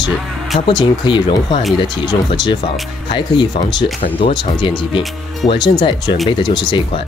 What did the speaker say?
它不仅可以融化你的体重和脂肪，还可以防治很多常见疾病。我正在准备的就是这款。